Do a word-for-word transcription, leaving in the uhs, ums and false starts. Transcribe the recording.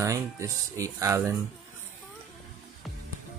This is a Allen.